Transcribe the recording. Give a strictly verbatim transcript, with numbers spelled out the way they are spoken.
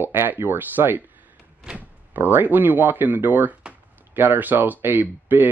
At your site. But right when you walk in the door, got ourselves a big